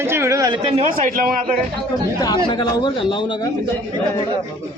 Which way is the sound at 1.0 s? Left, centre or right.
Right.